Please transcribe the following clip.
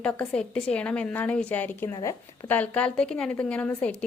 ഒക്കെ സെറ്റ് ചെയ്യണം എന്നാണ് വിചാരിക്കുന്നത്. അപ്പോൾ തൽക്കാലത്തേക്ക് ഞാനിതിങ്ങനെ ഒന്ന് സെറ്റ്